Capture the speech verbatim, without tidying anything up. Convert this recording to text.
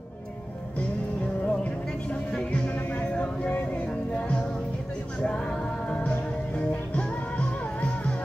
In your arms, I feel I'm ready now to try.